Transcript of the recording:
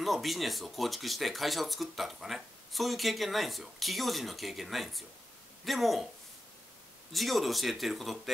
のビジネスを構築して会社を作ったとかね、そういう経験ないんですよ。企業人の経験ないんですよ。でも授業で教えていることって。